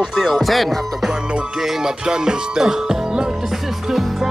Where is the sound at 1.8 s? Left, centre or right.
Centre.